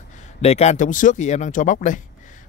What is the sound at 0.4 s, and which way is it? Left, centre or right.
A man's voice, left.